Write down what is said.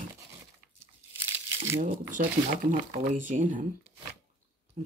ايوا كنت شاركت معكم هاد الطويجين. ها.